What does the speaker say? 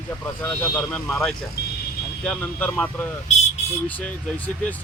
प्रचाराच्या दरम्यान मारायच्या आणि त्यानंतर मात्र तो विषय जैसे तेच.